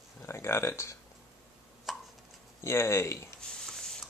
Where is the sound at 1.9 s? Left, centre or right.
Centre.